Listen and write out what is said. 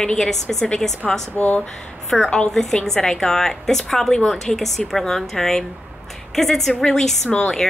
To get as specific as possible for all the things that I got. This probably won't take a super long time because it's a really small area.